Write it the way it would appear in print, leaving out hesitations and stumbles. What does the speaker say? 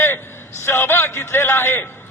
सहभाग घेतलेला आहे.